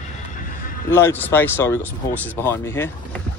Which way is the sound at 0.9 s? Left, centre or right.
Centre.